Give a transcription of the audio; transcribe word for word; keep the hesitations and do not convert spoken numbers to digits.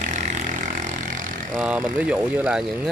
À, mình ví dụ như là những.